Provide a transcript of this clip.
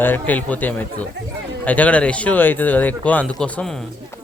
Direct వెళ్ళిపోతే ఏమవుతుందో. అయితే అక్కడ రష్ అవుతుంది కదా ఎక్కువ, అందుకోసం.